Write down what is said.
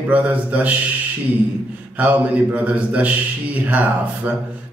Brothers does she? How many brothers does she have?